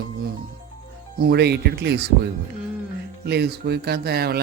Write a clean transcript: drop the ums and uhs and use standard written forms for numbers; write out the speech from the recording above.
3 అయ్యేటప్పటికి లేచిపోయేవాళ్ళు. లేచిపోయి కాస్త.